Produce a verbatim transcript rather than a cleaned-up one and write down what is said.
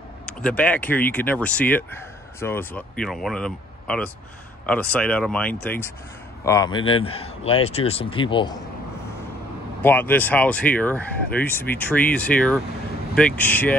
The back here, you could never see it. So it's, you know, one of them out of, out of sight, out of mind things. Um, and then last year, some people bought this house here. There used to be trees here, big shed.